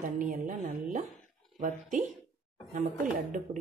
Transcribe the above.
தண்ணியெல்லாம் நல்லா வற்றி நமக்கு லட்டு பிடி.